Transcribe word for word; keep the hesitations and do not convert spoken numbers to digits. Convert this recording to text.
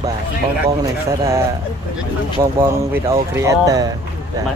បាទបងបងនេះសិតថាបងបង video creator។